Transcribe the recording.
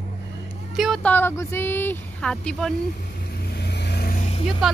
त्यो तलको चाहिँ हात्तीवन, यो तल।